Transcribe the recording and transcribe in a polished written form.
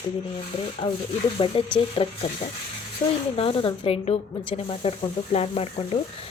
ಅಂದರೆ ಹೌದು, ಇದು ಬಡಚೆ ಟ್ರಕ್ ಅಂತ. ಸೊ ಇಲ್ಲಿ ನಾನು ನನ್ನ ಫ್ರೆಂಡು ಮುಂಚೆನೇ ಮಾತಾಡಿಕೊಂಡು ಪ್ಲ್ಯಾನ್ ಮಾಡಿಕೊಂಡು.